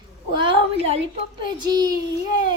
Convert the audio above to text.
Wow, আমি lollipop পেয়েছি।